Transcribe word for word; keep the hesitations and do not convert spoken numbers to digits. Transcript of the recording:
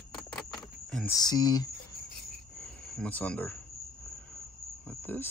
And see what's under. But this.